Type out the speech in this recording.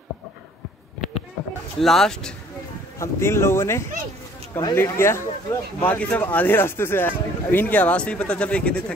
Last हम 3 लोगों ने कंप्लीट किया, बाकी सब आधे रास्ते से आए। अभी इनकी आवाज़ से ही पता चल रही है कितने थक।